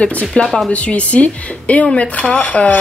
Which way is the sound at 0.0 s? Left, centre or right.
Left.